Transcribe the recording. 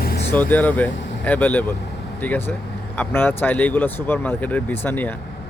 Saudi আরবে available, ঠিক আছে? আপনারা চাইলে এগুলো সুপার মার্কেটের ভিসা নিয়ে।